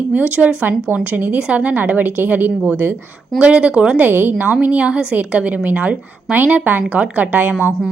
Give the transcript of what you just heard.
Mutual fund போன்ற நிதி சார்ந்த நடவடிக்கைகளின் போது உங்களது குழந்தையை நாமினியாக சேர்க்க விரும்பினால் minor PAN card கட்டாயமாகும்.